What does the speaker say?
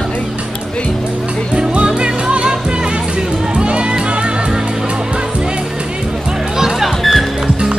And wondering what dress to wear.